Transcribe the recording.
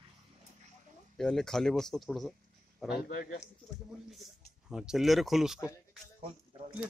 Yale खाली बसो थोड़ा सा. हाँ, चल रे, खोल उसको.